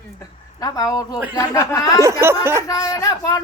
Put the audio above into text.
รับเอาธูปเทียนดอกไม้ จะมาใส่แล้วปอน